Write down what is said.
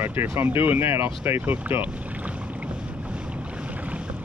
Right there. If I'm doing that, I'll stay hooked up.